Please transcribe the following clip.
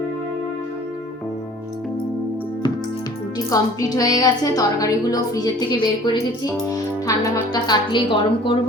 রুটি কমপ্লিট হয়ে গেছে, তরকারিগুলো ফ্রিজের থেকে বের করে রেখেছি, ঠান্ডা ভাতটা কাটলেই গরম করব।